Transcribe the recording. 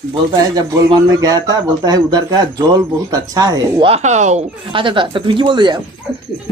बोलता है जब बोलमान में गया था, बोलता है उधर का जल बहुत अच्छा है। ওয়াও। আচ্ছা, তা তুমি কি বলতে চাও?